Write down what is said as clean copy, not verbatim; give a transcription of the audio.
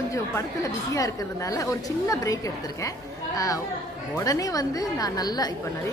கொஞ்சம் படத்தில் பிஸியாக இருக்கிறதுனால ஒரு சின்ன பிரேக் எடுத்திருக்கேன். உடனே வந்து நான் நல்லா இப்போ நிறைய.